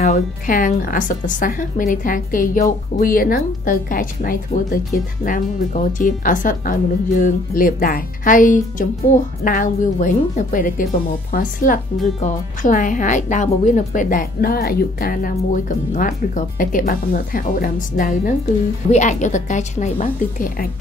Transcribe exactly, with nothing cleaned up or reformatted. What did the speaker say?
យខាងឱសថសាស្ត្រ មានន័យថាគេយកវាហ្នឹងទៅកែច្នៃធ្វើទៅជាថ្នាំឬក៏ជាឱសថឲ្យមនុស្សយើងលេបដែរ។ ហើយចំពោះដើមវាវិញ នៅពេលដែលគេប្រមូលផលស្លឹកឬក៏ផ្លែហើយ ដើមរបស់វានៅពេលដែលដល់អាយុកាលណាមួយកំណត់ ឬក៏ដែលគេបានកំណត់ថាអូដើមស្ដៅហ្នឹងគឺវាអាចយកទៅកែច្នៃបាន គឺគេអាច